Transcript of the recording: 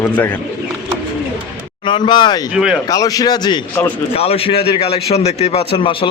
দেখেন নন ভাই, জি ভাইয়া। কালো সিরাজি, কালো সিরাজি। কালো সিরাজির কালেকশন দেখতেই পাচ্ছেন মাশাআল্লাহ।